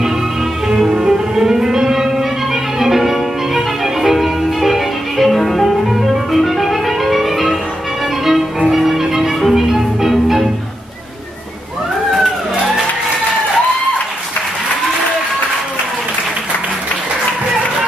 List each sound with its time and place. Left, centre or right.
0.7 s music: right; by 7.4 s centre
8.6 s music: centre
12.1 s a sound: centre